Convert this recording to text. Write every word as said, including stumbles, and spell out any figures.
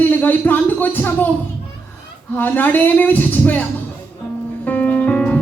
ఈ ప్రాంతకు వచ్చామో ఆనాడే మేము చచ్చిపోయాము.